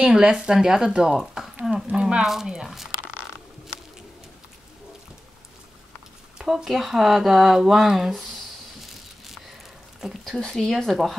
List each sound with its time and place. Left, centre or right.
0.0 s speech: centre
2.2 s speech: centre
6.3 s speech: centre
10.2 s speech: centre